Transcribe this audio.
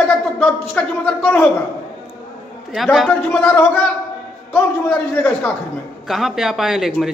तो इसका जिम्मेदार कौन होगा? डॉक्टर जिम्मेदार होगा, कौन जिम्मेदारी लेगा इसका आखिर में? कहाँ पे आप आए हैं लेक मरीज?